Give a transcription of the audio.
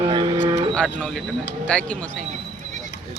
8-9 litre आहे. काय किंमत सांगितली?